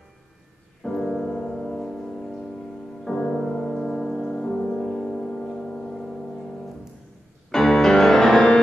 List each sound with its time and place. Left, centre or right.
0.8 s piano: centre
1.1 s music: centre